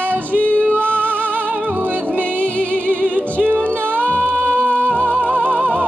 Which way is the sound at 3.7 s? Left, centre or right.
Right.